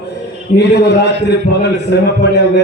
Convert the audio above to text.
ఇదిగో రాత్రి పగలు శ్రమ పడావు.